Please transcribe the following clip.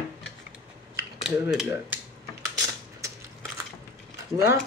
Period. Well,